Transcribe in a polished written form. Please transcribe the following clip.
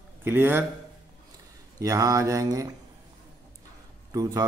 Clear? यहाँ आ जाएंगे।